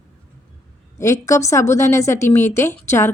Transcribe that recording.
1 cup साबुदाण्यासाठी मी इथे 4